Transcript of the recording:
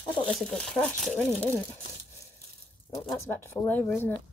I thought this had got crushed, but really didn't. Oh, that's about to fall over, isn't it?